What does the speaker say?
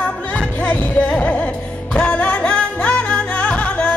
Complicated. Na na na na na na.